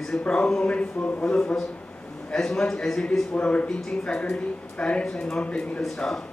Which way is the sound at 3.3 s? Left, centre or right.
Left.